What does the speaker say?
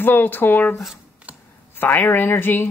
Voltorb, Fire Energy.